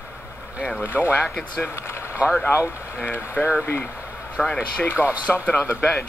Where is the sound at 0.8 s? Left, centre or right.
Left.